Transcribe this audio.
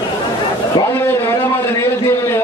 பல்வேறு வடமாடு நிகழ்ச்சிகளில்.